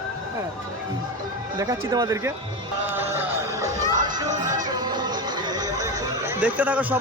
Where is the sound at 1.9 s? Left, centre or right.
Centre.